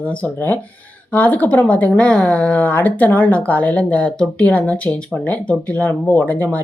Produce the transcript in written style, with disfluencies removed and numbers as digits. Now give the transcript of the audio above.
தான் சொல்கிறேன். அதுக்கப்புறம் பார்த்திங்கன்னா அடுத்த நாள் நான் காலையில் இந்த தொட்டியெல்லாம் தான் சேஞ்ச் பண்ணேன். தொட்டிலாம் ரொம்ப உடஞ்ச மாதிரி.